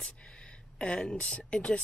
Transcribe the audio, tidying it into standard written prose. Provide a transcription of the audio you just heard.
And it just